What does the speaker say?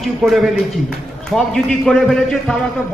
কিছু করে ফেলেছি, সব যদি করে ফেলেছে তাহলে তো।